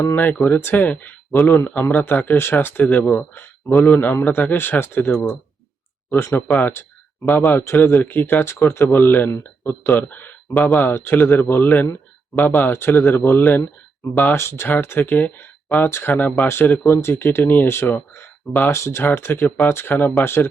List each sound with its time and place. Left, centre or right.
0.4 s speech: left
14.3 s speech: left
18.7 s speech: left